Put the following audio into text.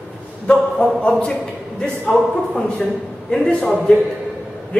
The object, this output function in this object.